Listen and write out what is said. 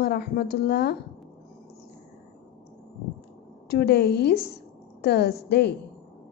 Rahmatullah. Today is Thursday.